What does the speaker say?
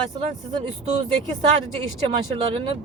Sizin üstünüzdeki sadece iç çamaşırlarını.